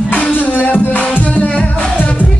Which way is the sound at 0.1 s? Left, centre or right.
Left.